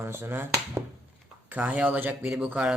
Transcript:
Konusunu. Kahya olacak biri bu.